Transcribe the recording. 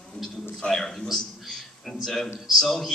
Into the fire. He was, and so he.